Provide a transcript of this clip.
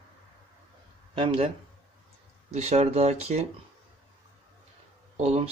Hem de dışarıdaki olumsuz.